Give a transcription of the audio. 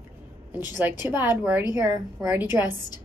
And she's like, too bad, we're already here. We're already dressed.